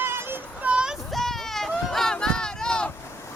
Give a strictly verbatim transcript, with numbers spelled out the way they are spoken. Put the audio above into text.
W Polsce! Amaro!